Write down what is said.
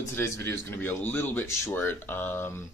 Today's video is going to be a little bit short.